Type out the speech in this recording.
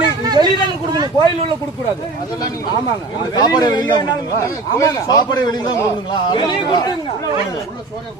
வெளியில கொடுக்கணும், கோயில் உள்ள கொடுக்க கூடாது. ஆமாங்க. சாப்பாடே வெளியில தான் கொடுக்கணுங்களா? ஆமாங்க. சாப்பாடே வெளியில தான் கொடுக்கணுங்களா? வெளியே கொடுத்துங்க.